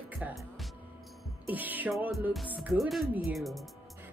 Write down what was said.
Cut. It sure looks good on you.